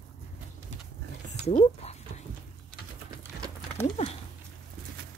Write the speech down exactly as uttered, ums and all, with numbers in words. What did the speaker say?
Super fein. Prima.